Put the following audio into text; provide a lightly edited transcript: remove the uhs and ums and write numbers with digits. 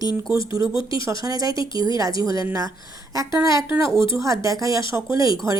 3 কোশ দূরবর্তী শ্মশানে যাইতে কেহই রাজি হলেন না। একটানা একটানা অজুহাত দেখাইয়া সকলেই ঘরে।